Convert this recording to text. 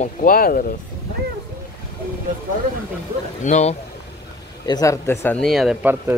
Cuadros. ¿Los cuadros en pintura? No, es artesanía de parte